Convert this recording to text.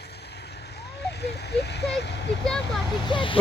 Diken, diken var, diken.